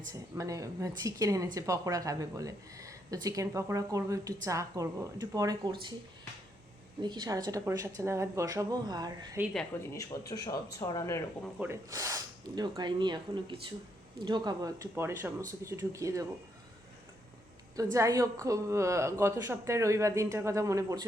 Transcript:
মানে চিকেন এনেছে, পকোড়া খাবে বলে। তো চিকেন পকোড়া করবো, একটু চা করবো, একটু পরে করছি, দেখি 6:30 6:45 নাগাদ বসাবো। আর এই দেখো জিনিসপত্র সব ছড়ানো এরকম করে, ঢোকাইনি এখনও কিছু, ঢোকাবো একটু পরে, সমস্ত কিছু ঢুকিয়ে দেবো। তো যাই হোক, গত সপ্তাহে রবিবার দিনটার কথা মনে পড়ছে।